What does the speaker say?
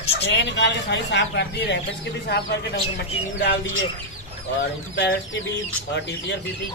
Tray निकाल के सारी साफ कर दी, रैबिट्स की भी साफ करके मट्टी नहीं डाल दी है और उनकी पैरट्स की भी और टीटीआर बीपी।